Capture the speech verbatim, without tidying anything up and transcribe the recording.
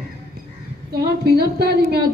तो हम फिर तारी में।